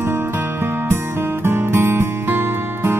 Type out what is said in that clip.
(no speech)